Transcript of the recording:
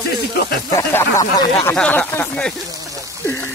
Эки жолу.